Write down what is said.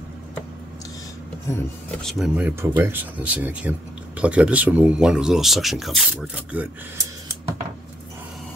Somebody might have put wax on this thing. I can't pluck it up. This would be one of those little suction cups to work out good.